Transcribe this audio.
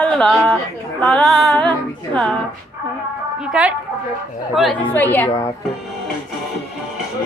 La la la la. You got it? Hold it this way, yeah. After.